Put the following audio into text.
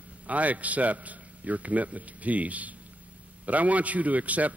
I accept your commitment to peace, but I want you to accept